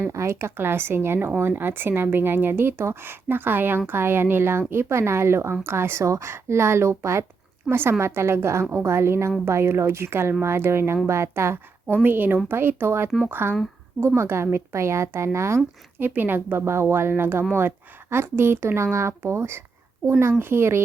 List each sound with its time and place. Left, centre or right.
0.0 s a woman's voice: right
16.0 s a woman's voice: right